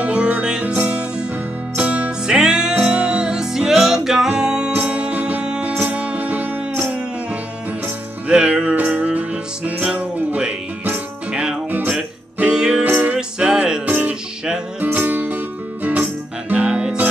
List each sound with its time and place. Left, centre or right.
0.0 s music: right
1.8 s music: right
2.2 s music: centre
2.9 s music: right
8.3 s music: centre
12.4 s music: centre
13.8 s music: right